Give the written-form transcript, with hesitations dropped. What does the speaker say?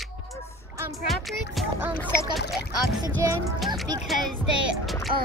Prop roots suck up oxygen because they